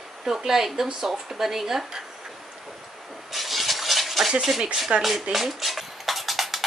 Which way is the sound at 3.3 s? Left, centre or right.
Centre.